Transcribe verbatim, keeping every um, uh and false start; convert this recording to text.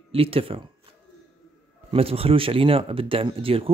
للتفاهم. ما تبخلوش علينا بالدعم ديالكم.